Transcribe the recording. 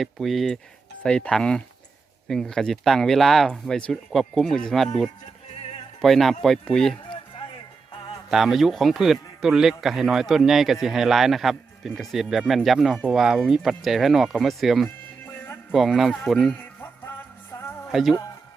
ปุ๋ยใส่ถัง ซึ่งก็สิตั้งเวลาไว้สุดควบคุมก็สิสามารถดูด ปล่อยน้ำปล่อยปุ๋ย ตามอายุของพืชต้นเล็กก็ให้น้อยต้นใหญ่ก็สิให้หลายนะครับ เป็นเกษตรแบบแม่นยำเนาะเพราะว่าบ่มีปัจจัยภายนอกเข้ามาเสริม กองน้ำฝน พายุ